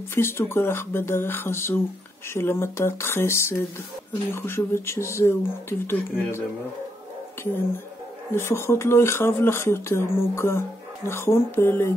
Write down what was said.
פיסטוק הלך בדרך הזו של המתת חסד. אני חושבת שזהו, תבדוק. נרדמה. כן. לפחות לא יכאב לך יותר, מוקה. נכון, פלג?